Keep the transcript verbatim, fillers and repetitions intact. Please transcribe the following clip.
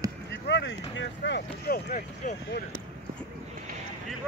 Keep running. You can't stop. Let's go. Next. Let's go. Forward. Keep running.